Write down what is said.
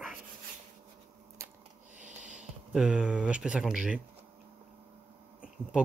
HP50G. Pas.